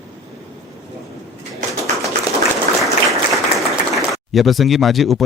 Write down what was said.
याप्रसंगी माजी उप.